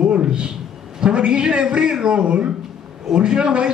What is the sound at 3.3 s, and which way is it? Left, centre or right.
Speech, right.